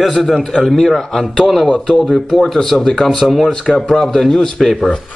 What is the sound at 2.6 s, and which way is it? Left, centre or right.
Speech, centre.